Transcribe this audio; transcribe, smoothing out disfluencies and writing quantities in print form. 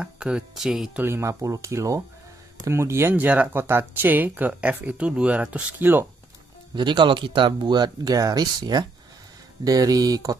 ke C itu 50 kilo. Kemudian jarak kota C ke F itu 200 kilo. Jadi kalau kita buat garis ya, dari kota